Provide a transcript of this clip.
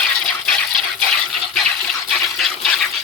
(no speech)